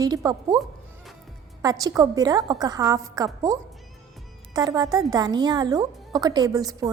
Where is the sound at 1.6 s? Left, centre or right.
Centre.